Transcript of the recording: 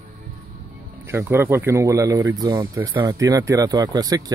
C'è ancora qualche nuvola all'orizzonte. Stamattina ha tirato acqua secchia.